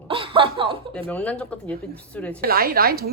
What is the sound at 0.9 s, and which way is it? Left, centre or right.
Speech, centre.